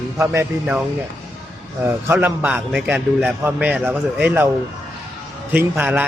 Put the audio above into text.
พ่อแม่พี่น้องเนี่ย เขาลำบากในการดูแลพ่อแม่เราก็รู้สึกเอ้เรา ทิ้งภาระ